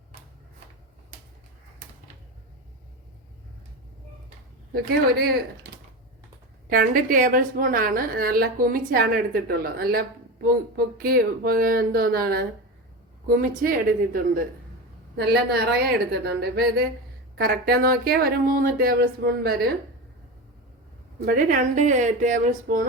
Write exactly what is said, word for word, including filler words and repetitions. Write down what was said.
Okay, ഒരു രണ്ട് table സ്പൂണാണ് നല്ല കുമിച്ചാണ് എടുത്തിട്ടുള്ളത്. നല്ല പൊക്കി എന്തോന്നാണ് കുമിച്ച് എടുത്തിട്ടുണ്ട്, നല്ല നിറയെ എടുത്തിട്ടുണ്ട്. ഇപ്പം ഇത് കറക്റ്റാ നോക്കിയാൽ ഒരു മൂന്ന് ടേബിൾ സ്പൂൺ വരും. ഇവിടെ രണ്ട് ടേബിൾ സ്പൂൺ.